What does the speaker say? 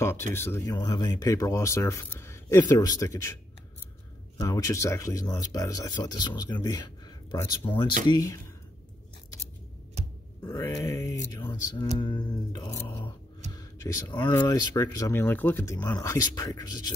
Top two so that you don't have any paper loss there if there was stickage, which is actually is not as bad as I thought this one was going to be. Brian Smolinski, Ray Johnson, Dahl, Jason Arnold, Icebreakers. I mean, like, look at the amount of icebreakers. It's